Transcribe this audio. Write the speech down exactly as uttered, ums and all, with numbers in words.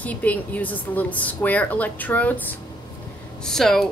Keeping uses the little square electrodes. So.